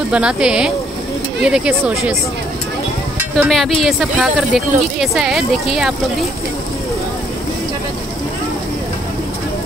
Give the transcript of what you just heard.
बनाते हैं। ये देखिए सॉसेस। तो मैं अभी ये सब खाकर देखूंगी कैसा है। देखिए आप लोग भी।